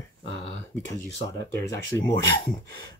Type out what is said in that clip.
because you saw that there's actually more than